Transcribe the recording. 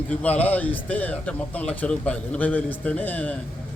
ఇవ్వాలా, ఇస్తే అంటే మొత్తం 1,00,000 రూపాయలు 80,000 ఇస్తేనే.